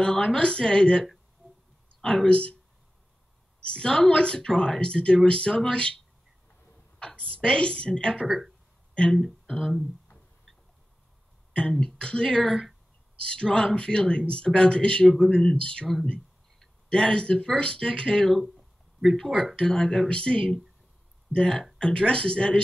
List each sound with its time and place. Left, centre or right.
0.0 s speech: centre
3.6 s speech: centre
7.0 s speech: centre
8.3 s speech: centre
9.1 s speech: centre
12.0 s speech: centre
12.4 s speech: centre
13.3 s speech: centre
15.6 s speech: left
16.9 s speech: centre
19.5 s speech: centre